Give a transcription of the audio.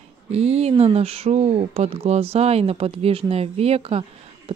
И наношу под глаза и на подвижное веко.